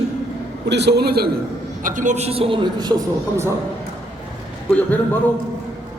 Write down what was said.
우리 서원 의장님 아낌없이 성원을 해주셔서 감사합니다. 그 옆에는 바로